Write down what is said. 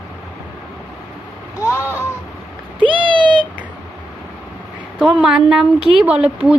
ঠিক। তোমার মার নাম কি বলো?